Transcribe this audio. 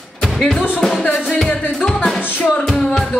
И душу кутая в жилет, иду на черную воду.